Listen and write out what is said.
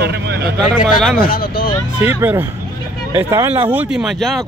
Están remodelando. Todo. Sí, pero estaba en las últimas ya.